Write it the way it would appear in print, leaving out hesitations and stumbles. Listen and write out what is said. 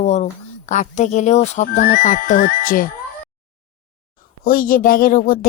বড়, কাটতে গেলেও সাবধানে কাটতে হচ্ছে। ওই যে ব্যাগের ওপর।